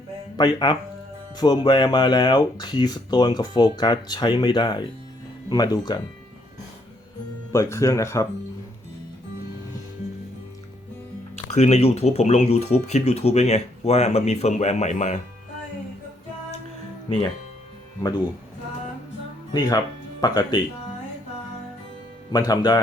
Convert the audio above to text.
ไปอัพเฟิร์มแวร์มาแล้ว Keystone กับโฟกัสใช้ไม่ได้ มาดูกัน เปิดเครื่องนะครับ คือใน YouTube ผมลง YouTube คลิป YouTube ไว้ไง ว่ามันมีเฟิร์มแวร์ใหม่มา นี่ไง มาดู นี่ครับ ปกติ มันทำได้